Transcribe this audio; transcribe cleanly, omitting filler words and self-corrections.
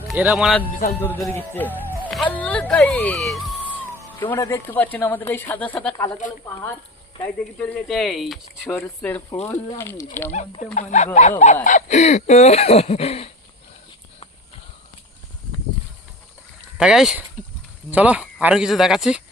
এরা মানে বিশাল জোরে জোরে গেছে। হ্যালো গাইস, তোমরা দেখতে পাচ্ছেন আমাদের এই সাদা সাদা কালো কালো পাহাড়, তাই দেখে চলে যাচ্ছে এই সরষের ফুল আমি যেমন তেমন গো ভাই। তা গাইস চলো আরো কিছু দেখাচ্ছি।